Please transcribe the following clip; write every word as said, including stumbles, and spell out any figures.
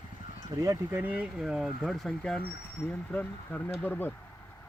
तर या ठिकाणी अ, घड संख्या नियंत्रण करण्याबरोबर.